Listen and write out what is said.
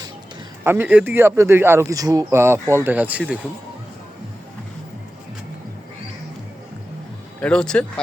আমি এদিকে আপনাদের আরও কিছু ফল দেখাচ্ছি, দেখুন। এটা হচ্ছে।